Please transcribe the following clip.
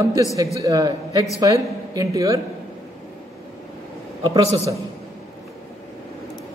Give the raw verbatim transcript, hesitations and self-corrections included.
Dump this hex, uh, hex file into your uh, processor.